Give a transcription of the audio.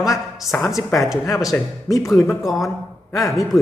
ว่า 38.5%มีผื่นมาก่อนมีผื่น